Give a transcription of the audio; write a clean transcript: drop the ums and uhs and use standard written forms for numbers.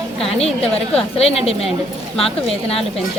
కానీ ఇంతవరకు అసలైన డిమాండ్ మాకు వేతనాలు పెంచాలి.